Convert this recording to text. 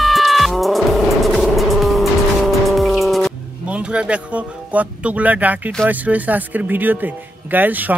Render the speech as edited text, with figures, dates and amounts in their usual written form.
বন্ধুরা দেখো কতগুলা ডার্টি টয়েস রয়েছে আজকের ভিডিওতে। গাইজ।